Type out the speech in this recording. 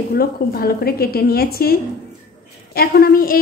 এগুলো খুব ভালো করে কেটে নিয়েছি। এখন আমি এই